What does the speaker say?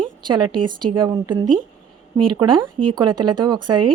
చాలా టేస్టీగా ఉంటుంది. మీరు కూడా ఈ కొలతలతో ఒకసారి.